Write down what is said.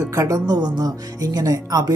കടന്നു വന്ന് ഇങ്ങനെ.